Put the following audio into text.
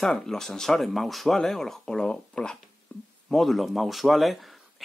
Los sensores más usuales o los módulos más usuales.